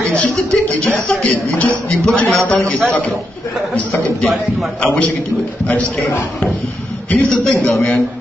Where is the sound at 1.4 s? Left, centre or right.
Left.